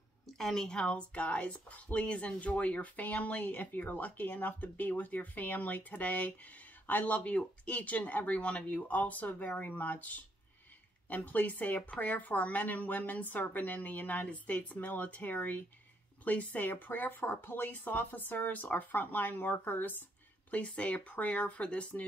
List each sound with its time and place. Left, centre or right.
0.4 s speech: centre; by 20.0 s left
20.5 s speech: left